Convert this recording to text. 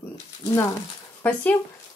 на посев.